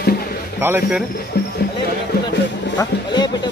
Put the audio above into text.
காளை பேர்?